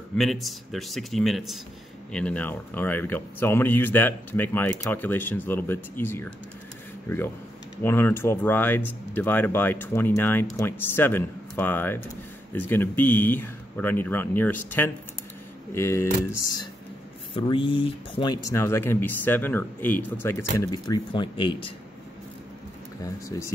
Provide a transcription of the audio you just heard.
Minutes, there's 60 minutes in an hour. All right, here we go. So I'm going to use that to make my calculations a little bit easier. Here we go. 112 rides divided by 29.75 is going to be, where do I need to round nearest tenth, is 3 points. Now, is that going to be 7 or 8? Looks like it's going to be 3.8. Okay, so you see